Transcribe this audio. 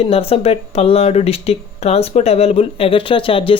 Narsampet, Palnadu district. Transport available, extra charges.